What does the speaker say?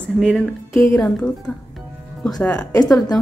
Miren qué grandota. O sea, esto lo tengo